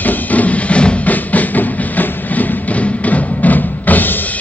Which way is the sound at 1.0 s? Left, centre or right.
Left.